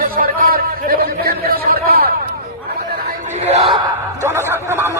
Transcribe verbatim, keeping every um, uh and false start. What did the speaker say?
সরকার এবং কেন্দ্র সরকার, আমাদের আইনজীবীরা জনস্বার্থ মামলা।